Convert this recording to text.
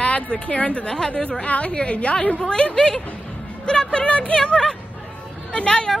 The Karens and the Heathers were out here and y'all didn't believe me. Did I put it on camera? And now you're